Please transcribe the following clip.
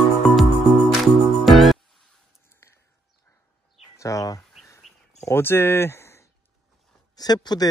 자, 어제 세 푸대.